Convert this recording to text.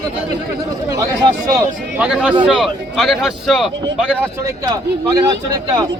পাকে 700, পাকে 700, পাকে 700, পাকে 700 টাকা, পাকে 700 টাকা।